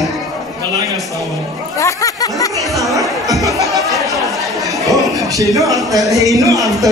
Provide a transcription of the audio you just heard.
Balanga asawa. Balanga asawa? Oh, she know after, he know after.